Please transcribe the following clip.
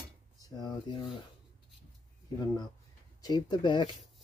So they're even now. Tape the back.